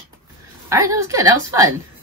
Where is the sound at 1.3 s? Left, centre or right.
Right.